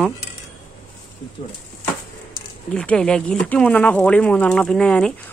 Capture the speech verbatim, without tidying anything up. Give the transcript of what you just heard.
Guilt ആയില്ലേ? Guilt മൂന്നെണ്ണം, holy മൂന്നെണ്ണം. പിന്നെ ഞാൻ.